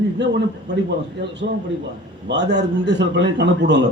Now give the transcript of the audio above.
ஒன்று படிக்க போகிறான், சுகமாக படிக்க போகிறான். வாத்தியாருக்கு முன்னே சில பிள்ளைங்க கணக்கு போடுவாங்க.